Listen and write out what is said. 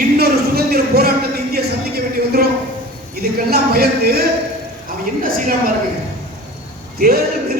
இன்னொரு சுதந்திர போராட்டத்தை இந்தியா சந்திக்க வேண்டி வந்துடும். இதுக்கெல்லாம் பயந்து அவன் என்ன செய்யறான் பாருங்க. தேர்தல்.